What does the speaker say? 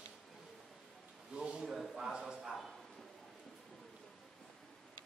Know who your advisors are.